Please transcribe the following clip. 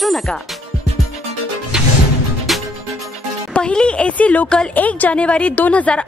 नका. पहिली AC local 1 जानेवारी 2000.